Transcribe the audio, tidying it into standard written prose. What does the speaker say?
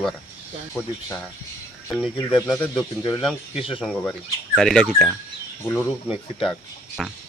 প্রদীপ সাহা, নিখিল দেবনাথের দক্ষিণ চড়িলাম কৃষ্ণ সংঘ বাড়ি। গাড়িটা কিতা? Bolero maxi truck.